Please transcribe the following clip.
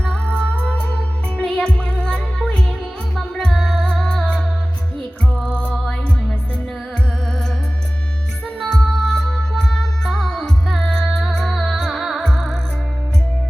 น้องเปรียบเหมือนผู้หญิงบำเรอที่คอยมาเสนอ สนองความต้องการ